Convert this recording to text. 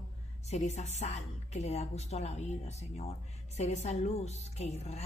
Ser esa sal que le da gusto a la vida, Señor. Ser esa luz que irradia.